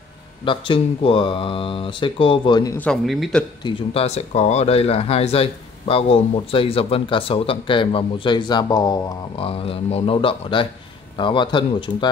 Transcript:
Đặc trưng của Seiko với những dòng limited thì chúng ta sẽ có ở đây là hai dây, bao gồm một dây dập vân cá sấu tặng kèm và một dây da bò màu nâu đậm ở đây. Đó, và thân của chúng ta.